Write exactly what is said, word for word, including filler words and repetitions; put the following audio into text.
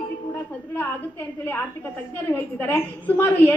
ಕೂಡ ಸದೃಢ ಆಗುತ್ತೆ ಅಂತ ಹೇಳಿ ಆರ್ಥಿಕ ತಜ್ಞರು ಹೇಳ್ತಿದ್ದಾರೆ. ಸುಮಾರು.